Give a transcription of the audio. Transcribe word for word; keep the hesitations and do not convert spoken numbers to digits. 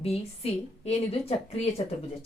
B C ಏನಿದು? ಚಕ್ರೀಯ ಚತುರ್ಭುಜ.